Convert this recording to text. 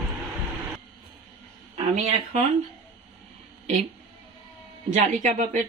আমি এখন এই জালি কাবাবের